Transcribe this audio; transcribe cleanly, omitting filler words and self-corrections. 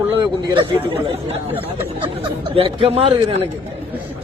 உள்ளவே குந்திக்கிற சீட்டுக்குள்ள வெக்கமா இருக்குது எனக்கு.